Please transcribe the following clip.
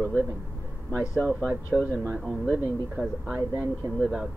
Living. Myself, I've chosen my own living because I then can live out.